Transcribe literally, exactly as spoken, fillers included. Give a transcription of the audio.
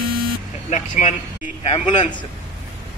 Lakshman ambulance.